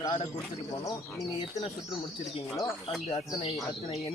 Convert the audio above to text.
கார்டை கொடுத்துட்டு போகணும். நீங்கள் எத்தனை சுற்று முடிச்சிருக்கீங்களோ அந்த அத்தனை அத்தனை.